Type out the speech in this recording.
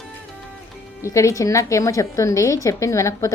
ఇక్కడ ఈ చిన్నక్కేమో చెప్తుంది, చెప్పింది వినకపోతే.